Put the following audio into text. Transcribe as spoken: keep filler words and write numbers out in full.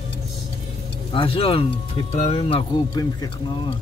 Já si ho připravím, nakoupím všechno.